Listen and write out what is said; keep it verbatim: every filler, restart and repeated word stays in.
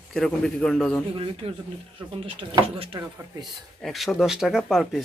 কিরকম বিক্রি করেন ডজন? এগুলো বিক্রি করছে আপনি একশো পঞ্চাশ টাকা, একশো দশ টাকা পার পিস। একশো দশ টাকা পার পিস।